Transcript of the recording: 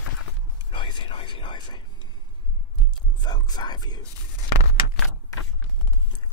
Noisy, noisy, noisy. Vogue's Eye View.